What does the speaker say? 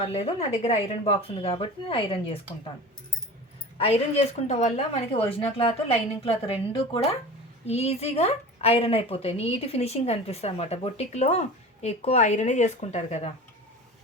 పర్లేదు, నా దగ్గర ఐరన్ బాక్స్ ఉంది కాబట్టి నేను ఐరన్ చేసుకుంటాను. ఐరన్ చేసుకుంటాం వల్ల మనకి original cloth, lining cloth రెండు కూడా ఈజీగా ఐరన్ అయిపోతాయి. నీట్ ఫినిషింగ్ కనిపిస్తుంది అన్నమాట. బొటిక్లో ఎక్కువ ఐరనే చేసుకుంటారు కదా.